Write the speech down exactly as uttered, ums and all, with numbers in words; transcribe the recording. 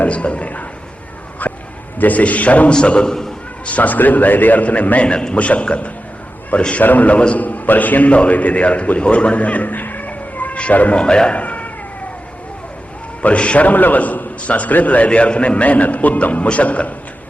अर्ज ਕਰਦੇ ਹਾਂ। ਜੈਸੇ ਸ਼ਰਮ ਸ਼ਬਦ ਸੰਸਕ੍ਰਿਤ ਦਾ, ਇਹਦੇ ਅਰਥ ਨੇ ਮਿਹਨਤ, ਮੁਸ਼ੱਕਤ, ਪਰ ਸ਼ਰਮ ਲਫ਼ਜ਼ ਪਰਸ਼ੀਅਨ ਦਾ ਹੋਵੇ ਤੇ ਇਹਦੇ ਅਰਥ ਕੁਝ ਹੋਰ ਬਣ ਜਾਂਦੇ ਨੇ, ਸ਼ਰਮ ਹਯਾ। ਪਰ ਸ਼ਰਮ ਲਫ਼ਜ਼ ਸੰਸਕ੍ਰਿਤ ਦਾ, ਇਹਦੇ ਅਰਥ ਨੇ ਮਿਹਨਤ, ਉਦਮ, ਮੁਸ਼ੱਕਤ।